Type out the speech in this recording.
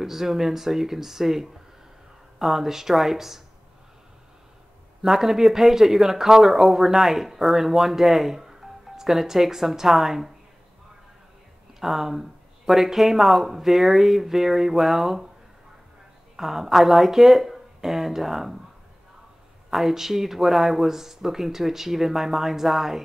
Zoom in so you can see the stripes. Not going to be a page that you're going to color overnight or in one day. It's going to take some time. But it came out very, very well. I like it, and I achieved what I was looking to achieve in my mind's eye.